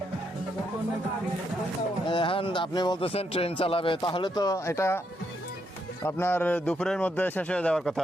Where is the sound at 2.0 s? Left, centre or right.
Left.